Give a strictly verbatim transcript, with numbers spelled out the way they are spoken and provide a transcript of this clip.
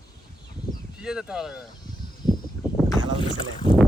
কি যেতে হবে? হালাল গেছে।